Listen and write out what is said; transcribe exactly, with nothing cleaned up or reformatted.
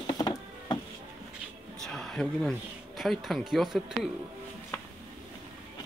자, 여기는 타이탄 기어 세트.